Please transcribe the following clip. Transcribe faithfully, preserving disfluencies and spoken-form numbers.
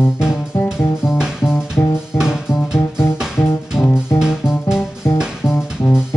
(no speech)